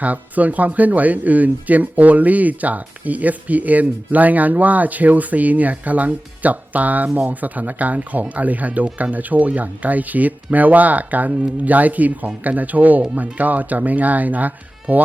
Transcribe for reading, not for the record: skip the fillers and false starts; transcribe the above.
ครับ ส่วนความเคลื่อนไหวอื่นๆ เจมโอลี่จาก ESPN รายงานว่าเชลซีเนี่ยกำลังจับตามองสถานการณ์ของอเลฮานโด กานาโชอย่างใกล้ชิด แม้ว่าการย้ายทีมของกานาโชมันก็จะไม่ง่ายนะ เพราะ